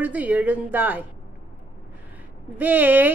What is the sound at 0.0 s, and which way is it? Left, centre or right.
A woman's voice, centre.